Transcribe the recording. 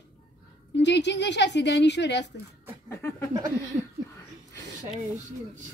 În cei 56 de anișori astăzi. 65.